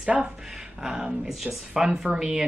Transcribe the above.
Stuff. It's just fun for me.